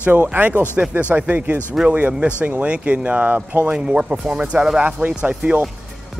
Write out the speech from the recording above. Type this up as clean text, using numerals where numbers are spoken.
So ankle stiffness, I think, is really a missing link in pulling more performance out of athletes. I feel